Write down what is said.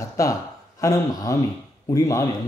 같다 하는 마음이 우리 마음에.